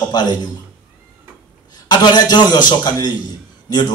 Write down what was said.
Pale nyuma andũ arĩa Njoroge ũcokanĩrĩirie nĩ ũndũ.